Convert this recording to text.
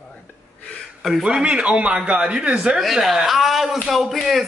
I mean, what do you mean, oh my God? You deserve that. I was so pissed.